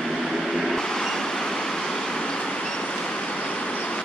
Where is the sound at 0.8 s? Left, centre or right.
Centre.